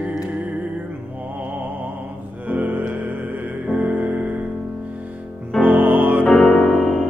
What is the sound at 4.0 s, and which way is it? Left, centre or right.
Music, right.